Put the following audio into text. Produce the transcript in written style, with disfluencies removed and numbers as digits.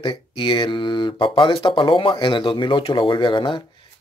Y el papá de esta paloma en el 2008 la vuelve a ganar.